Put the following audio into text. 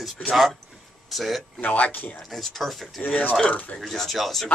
It's dark. Say it. No, I can't. It's perfect. It is perfect. You're just jealous.